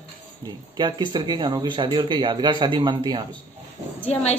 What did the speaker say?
जी, क्या किस तरीके की अनोखी शादी और क्या यादगार शादी मानती हैं आप इसे? जी, हमारी।